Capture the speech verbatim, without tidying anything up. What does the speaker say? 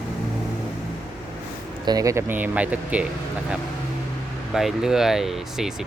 ตัวนี้ก็จะมีไมตะเกะนะครับ ใบเลื่อย